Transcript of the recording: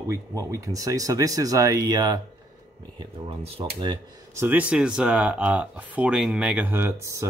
What we can see. So this is a, let me hit the run stop there. So this is a 14 megahertz.